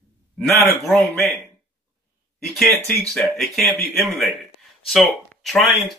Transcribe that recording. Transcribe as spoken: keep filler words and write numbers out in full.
Not a grown man. He can't teach that. It can't be emulated. So trying.